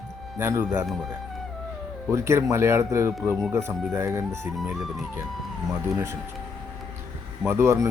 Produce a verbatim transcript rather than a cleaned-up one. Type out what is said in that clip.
ഞാനൊരു ഉദാഹരണം പറയാം. ഒരിക്കലും മലയാളത്തിലെ ഒരു പ്രമുഖ സംവിധായകന്റെ സിനിമയിൽ അഭിനയിക്കാൻ മധുവിനെ ക്ഷണിച്ചു. മധു പറഞ്ഞു.